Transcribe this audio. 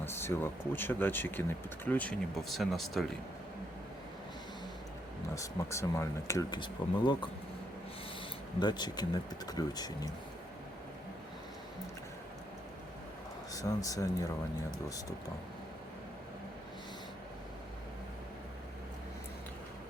У нас ціла куча, датчики не підключені, бо все на столі. У нас максимальна кількість помилок, датчики не підключені. Санкционирование доступа.